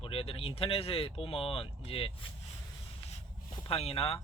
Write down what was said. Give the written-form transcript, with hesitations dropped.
뭐라 해야 되나, 인터넷에 보면 이제 쿠팡이나.